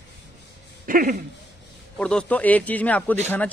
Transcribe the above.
और दोस्तों एक चीज़ मैं आपको दिखाना।